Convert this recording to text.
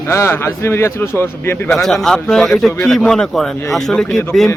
হ্যাঁ, হাজি সেলিম এরিয়া ছিল বিএনপির ব্যানার। আচ্ছা, আপনারা এটা কি মনে করেন, আসলে কি?